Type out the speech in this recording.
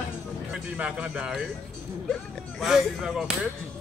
Mwen di Makanda, wi. Pa di sa ankò, frè.